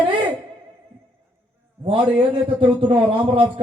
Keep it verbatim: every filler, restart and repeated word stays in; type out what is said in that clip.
వాడు ఏదైతే తిరుగుతున్నావు రామరాజు.